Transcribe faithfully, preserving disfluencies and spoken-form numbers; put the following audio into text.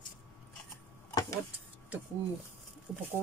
Вот в такую упаковку.